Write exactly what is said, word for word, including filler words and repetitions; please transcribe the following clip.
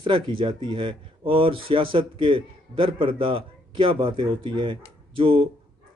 तरह की जाती है और सियासत के दर पर्दा क्या बातें होती हैं जो।